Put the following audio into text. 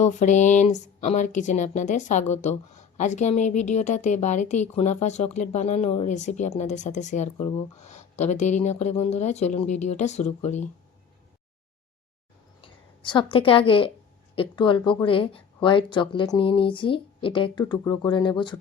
Friends, আমার কিচেনে আপনাদের স্বাগত। আজকে আমি এই ভিডিওটাতে বাড়িতেই কুনাফা চকলেট বানানোর রেসিপি আপনাদের সাথে শেয়ার করব। তবে দেরি না করে বন্ধুরা, চলুন ভিডিওটা শুরু করি। সবথেকে আগে একটু অল্প করে হোয়াইট চকলেট নিয়ে নিয়েছি। এটা একটু টুকরো করে নেব ছোট।